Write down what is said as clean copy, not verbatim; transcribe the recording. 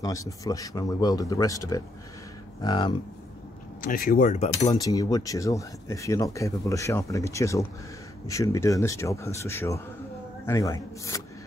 Nice and flush when we welded the rest of it. And if you're worried about blunting your wood chisel, if you're not capable of sharpening a chisel, you shouldn't be doing this job, that's for sure. Anyway.